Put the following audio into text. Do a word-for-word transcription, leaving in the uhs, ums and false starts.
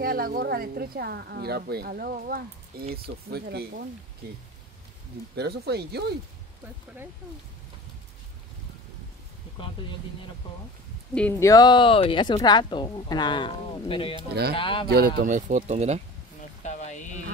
La gorra de trucha a, Mira, pues, a Lobo, va. Eso fue que, que... Pero eso fue Indio. Pues por eso. ¿Y cuándo te dio el dinero, por? Indio, y hace un rato. Oh, pero yo no estaba. Mira, Yo le tomé foto, mira. No estaba ahí.